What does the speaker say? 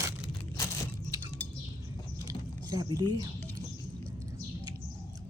แซ่บอีหลี